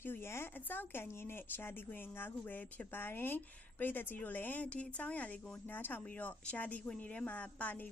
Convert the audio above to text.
ပြုရန်အကြောက်ကံညင်းတဲ့ရာသီခွင်၅ခုပဲဖြစ်ပါတယ်။ပရိသတ်ကြီးတို့လည်းဒီအကြောင်းအရာလေးကိုနားထောင်ပြီးတော့ရာသီခွင်တွေထဲမှာပါနေ